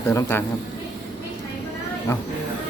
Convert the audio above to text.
เติมน้ำตาลครับ เอา